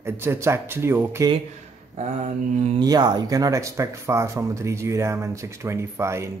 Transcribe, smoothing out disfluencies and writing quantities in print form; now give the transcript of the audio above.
It's actually okay. And yeah, you cannot expect far from a 3 GB RAM and 625 in